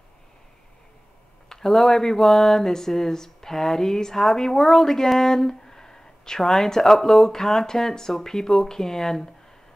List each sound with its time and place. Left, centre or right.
1.5 s speech: centre